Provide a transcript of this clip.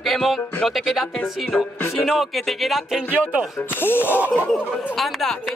Pokémon, no te quedaste en Sinnoh, sino que te quedaste en Johto. Anda, te